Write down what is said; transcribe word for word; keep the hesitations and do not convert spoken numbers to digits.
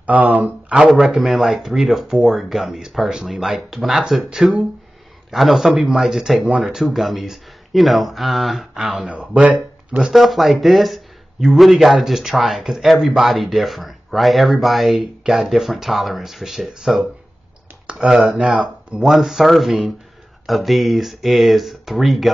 Um, I would recommend like three to four gummies personally. Like when I took two, I know some people might just take one or two gummies. You know, uh, I don't know. But the stuff like this, you really gotta just try it 'cause everybody different, right? Everybody got different tolerance for shit. So, uh, now one serving of these is three gummies.